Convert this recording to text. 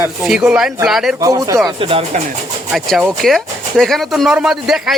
Figo line ব্লাডের কবুতর। ডারকানের। আচ্ছা, ওকে। তো এখানে তো নর্মাদি দেখাই।